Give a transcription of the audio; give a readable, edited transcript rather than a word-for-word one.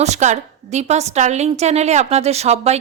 নমস্কার, দীপা স্টার্লিং চ্যানেলে আপনাদের সবাই।